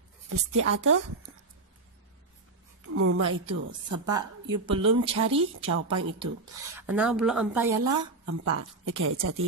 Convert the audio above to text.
Mesti ada rumah itu sebab you belum cari jawapan itu. 64 ialah 4. Okey, jadi.